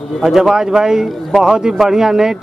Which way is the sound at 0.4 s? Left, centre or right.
Centre.